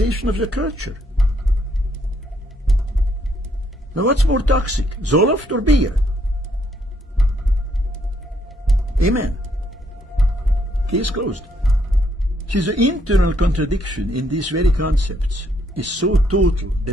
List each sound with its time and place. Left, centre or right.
0.0 s speech: right
3.9 s speech: right
8.9 s speech: right
9.7 s music: centre
10.9 s speech: right
11.4 s music: centre
12.4 s speech: right